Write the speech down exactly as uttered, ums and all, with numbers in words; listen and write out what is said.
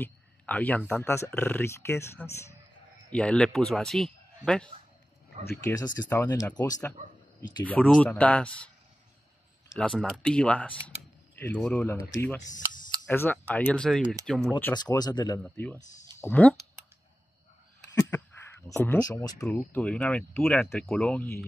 Habían tantas riquezas y a él le puso así, ¿ves? Riquezas que estaban en la costa y que ya no están ahí. Frutas, las nativas. El oro de las nativas. Esa, ahí él se divirtió mucho. Otras cosas de las nativas. ¿Cómo? ¿Cómo? Nosotros somos producto de una aventura entre Colón y